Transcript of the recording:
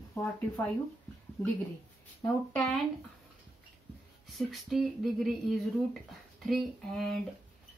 45 degree. Now tan 60 degree is root 3 and